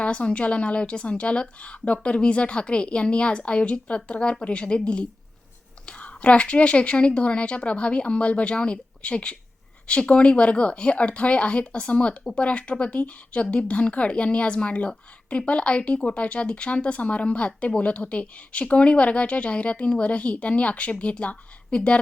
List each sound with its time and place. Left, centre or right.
0.0 s a woman's voice: left